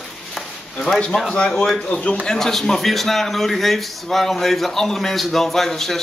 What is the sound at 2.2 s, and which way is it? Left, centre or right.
Speech, centre.